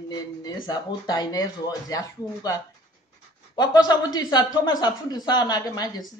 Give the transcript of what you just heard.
Nezabodayinazo ziyahluka. Kwakosa ukuthi sathoma safundisana-ke manje.